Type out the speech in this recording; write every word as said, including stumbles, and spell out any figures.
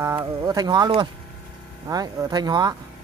Ở Thanh Hóa luôn. Đấy, ở Thanh Hóa.